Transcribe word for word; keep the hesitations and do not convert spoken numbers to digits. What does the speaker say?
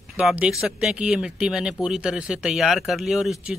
तो आप देख सकते हैं कि ये मिट्टी मैंने पूरी तरह से तैयार कर ली और इस चीज़।